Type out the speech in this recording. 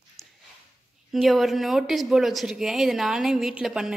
இங்கே ஒரு notice board வச்சுருக்கேன். இது நானே வீட்டில் பண்ண.